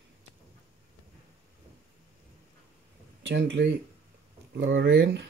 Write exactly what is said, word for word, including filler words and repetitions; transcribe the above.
Gently lower in.